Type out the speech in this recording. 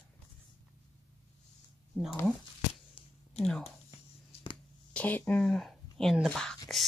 No. No. Kitten in the box.